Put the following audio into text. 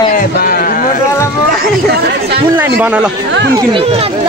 कुन लाने भन ल, कुन किन्ने?